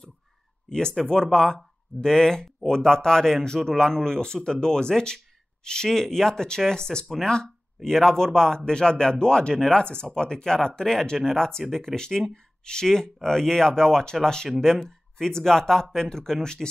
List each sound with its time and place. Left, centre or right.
0.7 s speech: centre